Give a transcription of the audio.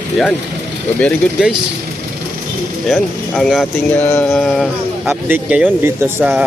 Yan. So very good guys. Ayan, ang ating update ngayon dito sa